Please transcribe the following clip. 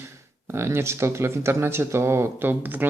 nie czytał tyle w internecie, to wygląda.